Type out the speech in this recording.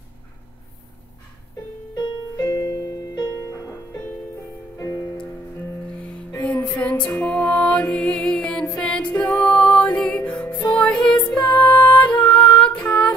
Infant holy, infant lowly, for his bed a